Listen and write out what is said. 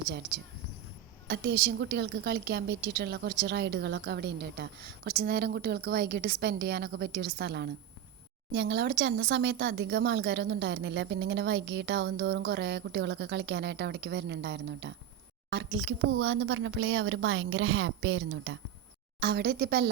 വിചാരിച്ചു. അത്യാവശ്യം കുട്ടികൾക്ക് കളിക്കാൻ പറ്റിയിട്ടുള്ള കുറച്ച് റൈഡുകളൊക്കെ അവിടെ ഉണ്ട് കേട്ടോ. കുറച്ച് നേരം കുട്ടികൾക്ക് വൈകിട്ട് സ്പെൻഡ് ചെയ്യാനൊക്കെ പറ്റിയൊരു സ്ഥലമാണ്. ഞങ്ങളവിടെ ചെന്ന സമയത്ത് അധികം ആൾക്കാരൊന്നും ഉണ്ടായിരുന്നില്ല. പിന്നെ ഇങ്ങനെ വൈകിട്ടാവും തോറും കുറേ കുട്ടികളൊക്കെ കളിക്കാനായിട്ട് അവിടേക്ക് വരുന്നുണ്ടായിരുന്നു കേട്ടോ. പാർക്കിലേക്ക് പോവാന്ന് പറഞ്ഞപ്പോഴേ അവർ ഭയങ്കര ഹാപ്പി ആയിരുന്നു കേട്ടോ. അവിടെ എത്തിയപ്പോൾ.